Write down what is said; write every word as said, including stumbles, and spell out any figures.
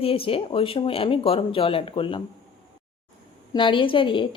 দিয়েছে, ওই সময় আমি গরম জল অ্যাড করলাম। নাড়িয়ে চাড়িয়ে।